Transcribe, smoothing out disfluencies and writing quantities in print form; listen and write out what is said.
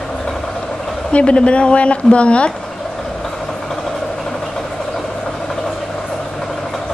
Ini bener-bener enak banget.